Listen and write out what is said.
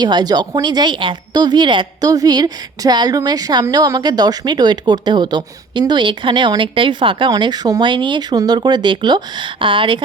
হয়। যখনই যাই এত ভিড়, এত ভিড়, ট্রায়াল রুমের সামনেও আমাকে 10 মিনিট ওয়েট করতে হতো। কিন্তু এখানে অনেকটাই ফাঁকা, অনেক সময় নিয়ে সুন্দর করে দেখলো। আর এখানে।